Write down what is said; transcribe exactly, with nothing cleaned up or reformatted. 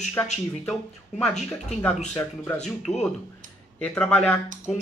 Justificativa. Então, uma dica que tem dado certo no Brasil todo é trabalhar com